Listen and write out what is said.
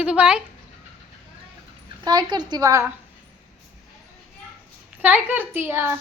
तू bye काय करते बाळा? काय करते या?